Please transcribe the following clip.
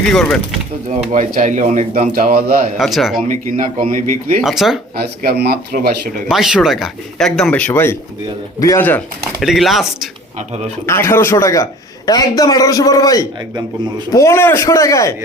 বিক্রি করবেন? তো ভাই চাইলে অনেক দাম চাওয়া যায়। কমে কিনা কমে বিক্রি। আজকে মাত্র 2200 টাকা। 2200 টাকা, একদম 2200 ভাই। 2000। 2000। এটা কি লাস্ট? 1800। 1800 টাকা, একদম 1800 বড় ভাই। একদম 1500। 1500 টাকায়।